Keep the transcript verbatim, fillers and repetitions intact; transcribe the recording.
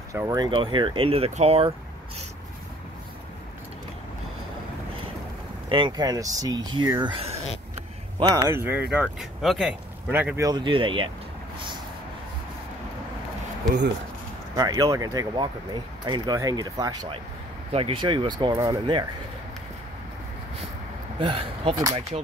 So we're gonna go here into the car and kinda see here. Wow, it is very dark. Okay, we're not gonna be able to do that yet. Woohoo. All right, y'all are gonna take a walk with me. I'm gonna go ahead and get a flashlight so I can show you what's going on in there. Hopefully my children.